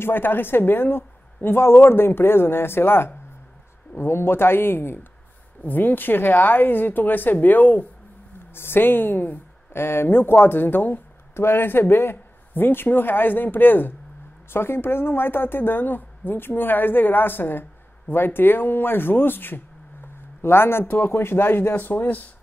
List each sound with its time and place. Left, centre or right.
0.0 s speech: left
5.6 s a woman's voice: left
14.5 s speech: left
20.8 s a woman's voice: left
21.1 s speech: left